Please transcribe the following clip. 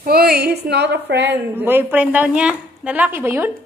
Hoy, he's not a friend. Boyfriend daw niya. Lalaki ba yun?